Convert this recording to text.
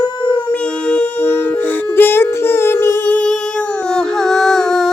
তুমি গেথে নিও।